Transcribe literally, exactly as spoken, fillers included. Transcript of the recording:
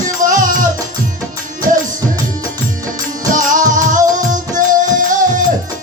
একবার এসে যাও। দে।